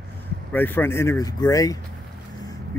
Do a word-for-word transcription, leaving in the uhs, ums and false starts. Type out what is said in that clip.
Right front inner is gray.